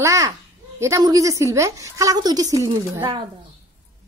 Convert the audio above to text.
খালা, এটা মুরগি যে সিলবে খালাকে তো ওইটা সিলি নিলি হয়। দাঁড়াও দাঁড়াও।